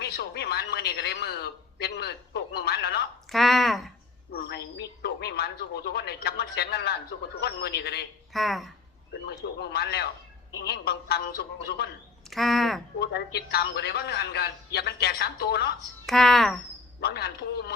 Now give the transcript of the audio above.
มีโชคมีหมันมื้อนี้ก็ได้มื้อเป็นมื้อโชคมื้อหมันแล้วเนาะ ค่ะ ให้มีโชคมีหมันสุขสุขคนได้จับเงินแสนเงินล้านสุขสุขคนมื้อนี้ก็ได้ ค่ะ เป็นมื้อโชคมื้อหมันแล้วเฮงๆปังๆสุขสุขคน ค่ะ ผู้ใดติดตามก็ได้บางหันก็อย่ามันแตกสามตัวเนาะ ค่ะ บางหันผู้ม